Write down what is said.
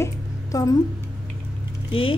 तो हम ये।